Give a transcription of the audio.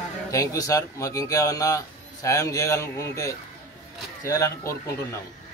Thank you sir. మాకు ఇంకేమన్నా సాయం చేయాలనుకుంటే చేయాలని కోరుకుంటున్నాము.